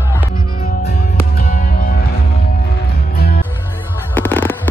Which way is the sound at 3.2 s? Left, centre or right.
Left.